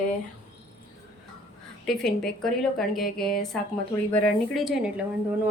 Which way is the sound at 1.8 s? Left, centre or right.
Centre.